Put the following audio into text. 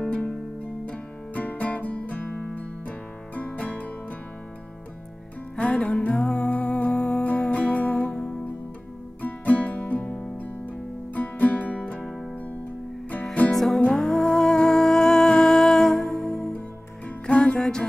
I don't know. So why can't I just